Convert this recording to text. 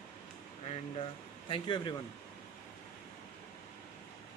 And thank you everyone.